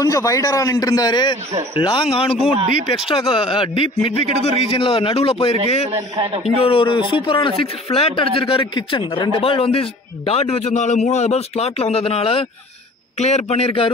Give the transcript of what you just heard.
கொஞ்சம் வைடரா நின்று இருந்தாரு. Long ஆனுக்கும் deep extra deep mid விக்கெட்டுக்கும் ரீஜன்ல நடுவுல போயிருக்கு. இங்க ஒரு சூப்பரான 6 ஃபிளாட் அடிச்சிருக்காரு கிச்சன். 2 பால் வந்து டாட் வச்சிருந்தாலும் மூணாவது பால் ஸ்லாட்ல வந்ததுனால கிளியர் பண்ணியிருக்காரு.